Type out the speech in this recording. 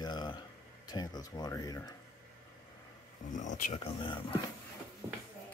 Tankless water heater. I don't know, I'll check on that.